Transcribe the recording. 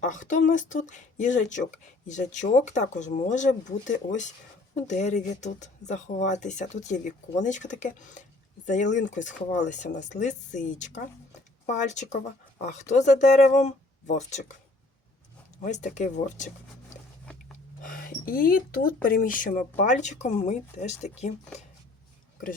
А хто в нас тут? Їжачок. Їжачок також може бути ось у дереві тут заховатися. Тут є віконечко таке. За ялинкою сховалася у нас лисичка пальчикова. А хто за деревом? Вовчик. Ось такий вовчик. І тут переміщуємо пальчиком ми теж такі.